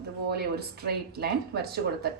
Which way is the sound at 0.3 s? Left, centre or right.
Right.